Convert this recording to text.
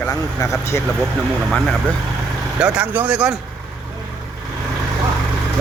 กำลังนะครับเช็คระบบน้ำมันนะครับเด้อ เดี๋ยวถังสวงใส่ก่อน